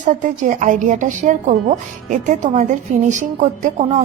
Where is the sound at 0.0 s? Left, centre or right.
Right.